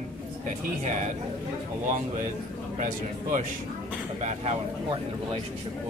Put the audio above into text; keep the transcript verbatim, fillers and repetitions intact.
That he had, along with President Bush, about how important the relationship